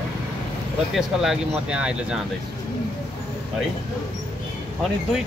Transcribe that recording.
र त्यसको लागि म त्यहाँ अहिले जाँदैछु है। अनि दुई।